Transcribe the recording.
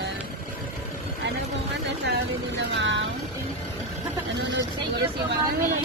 Ano pong masasabi nila, ma'am? Nanonood siguro si ma'am.